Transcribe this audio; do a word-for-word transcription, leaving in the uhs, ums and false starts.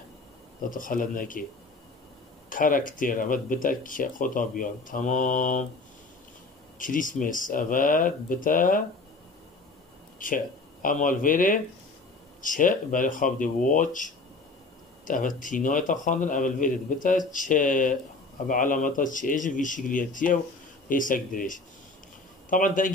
دا تخلد نکی. Character أبد بتا ك خطابيان تمام. كريسمس أبد بتا ك. اما الفيري چه برای خواب دی watch أبد تینای تا خواندن اول ویرد بتا چه أبد علامتا چه ایج وی شکلیتیه و هیسک دريش. طبعا.